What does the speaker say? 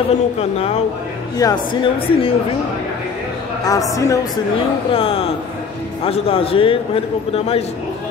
No canal e assina o sininho, viu? Assina o sininho pra ajudar a gente, pra gente acompanhar mais.